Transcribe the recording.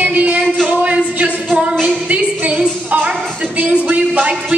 Candy and toys just for me. These things are the things we liked. We